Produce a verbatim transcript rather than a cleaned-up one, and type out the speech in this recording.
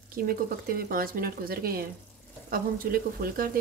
कीमे को पकते हुए पाँच मिनट गुजर गए हैं। अब हम चूल्हे को फुल कर देते।